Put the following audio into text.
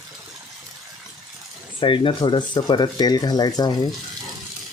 साईडनं थोडंसं परत तेल घालायचं आहे.